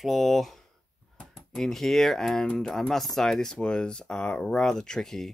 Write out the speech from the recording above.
Floor in here, and I must say this was rather tricky.